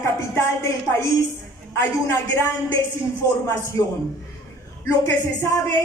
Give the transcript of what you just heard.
Capital del país hay una gran desinformación. Lo que se sabe.